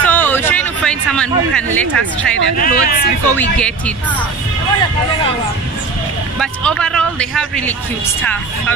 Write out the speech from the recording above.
So trying to find someone who can let us try their clothes before we get it. But overall, they have really cute stuff.